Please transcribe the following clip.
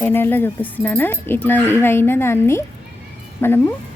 కంటైనర్లో చూపిస్తున్నాను. ఇట్లా ఇవైన దాన్ని మనము.